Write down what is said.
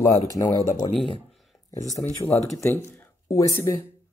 Lado que não é o da bolinha é justamente o lado que tem USB.